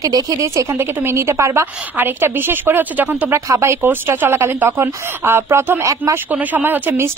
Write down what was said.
দেখিয়ে দিয়েছি, এখান থেকে তুমি নিতে পারবা। আর একটা বিশেষ করে হচ্ছে যখন তোমরা খাবা এই কোর্সটা চলাকালীন, তখন প্রথম এক মাস কোনো সময় হচ্ছে মিস।